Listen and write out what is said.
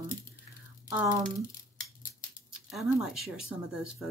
And I might share some of those photos.